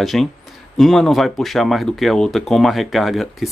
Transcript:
Uma não vai puxar mais do que a outra, com uma recarga que